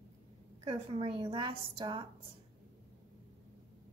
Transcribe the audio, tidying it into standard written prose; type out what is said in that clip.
Go from where you last stopped.